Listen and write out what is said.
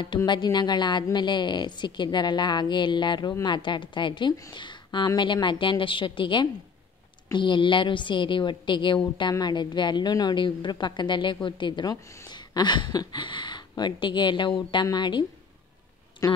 ತುಂಬ ದಿನಗಳಾದಮೇಲೆ ಸಿಕ್ಕಿದ್ದಾರಲ್ಲ, ಹಾಗೆ ಎಲ್ಲರೂ ಮಾತಾಡ್ತಾಯಿದ್ವಿ. ಆಮೇಲೆ ಮಧ್ಯಾಹ್ನದಷ್ಟೊತ್ತಿಗೆ ಎಲ್ಲರೂ ಸೇರಿ ಒಟ್ಟಿಗೆ ಊಟ ಮಾಡಿದ್ವಿ. ಅಲ್ಲೂ ನೋಡಿ ಇಬ್ಬರು ಪಕ್ಕದಲ್ಲೇ ಕೂತಿದ್ರು. ಒಟ್ಟಿಗೆ ಎಲ್ಲ ಊಟ ಮಾಡಿ.